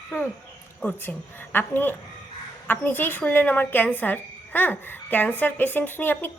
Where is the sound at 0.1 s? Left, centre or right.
Left.